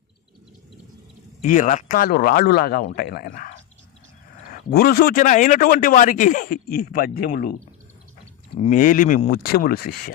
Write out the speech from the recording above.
ఈ రత్నాలు రాళ్ళులాగా ఉంటాయి నాయన. గురు సూచన అయినటువంటి వారికి ఈ పద్యములు మేలిమి ముత్యములు శిష్య.